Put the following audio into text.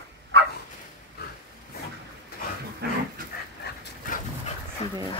Sige.